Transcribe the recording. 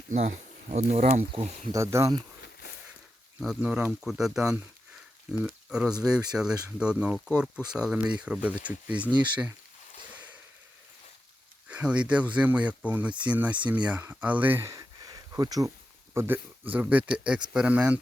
На одну рамку Дадан. На одну рамку Дадан. Він розвився лише до одного корпусу, але ми їх робили чуть пізніше. Але йде в зиму як повноцінна сім'я. Але хочу зробити експеримент.